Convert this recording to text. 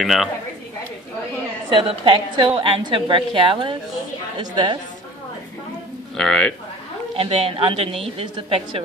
Now. So the pectoantebrachialis is this. All right. And then underneath is the pectoralis.